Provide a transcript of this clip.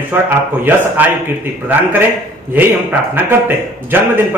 आपको यश आयु कीर्ति प्रदान करें, यही हम प्रार्थना करते हैं। जन्मदिन।